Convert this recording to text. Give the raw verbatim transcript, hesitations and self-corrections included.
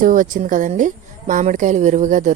వచ్చింది కదండి, మామిడికాయలు విరివిగా దొరుకుతాయి.